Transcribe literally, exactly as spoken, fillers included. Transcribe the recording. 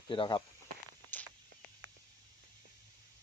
พี่น้องครับ